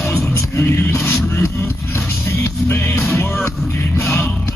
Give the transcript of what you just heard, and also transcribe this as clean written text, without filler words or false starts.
I'll tell you the truth. She's been working all